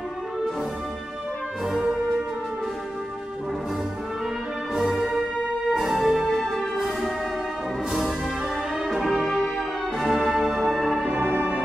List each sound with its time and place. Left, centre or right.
4.7 s music: centre
8.8 s music: centre
11.1 s music: right